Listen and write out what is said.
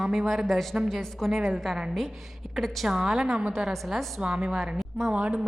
స్వామివారి దర్శనం చేసుకునే వెళ్తారండి. ఇక్కడ చాలా నమ్ముతారు అసలు స్వామివారిని. మా వాడు.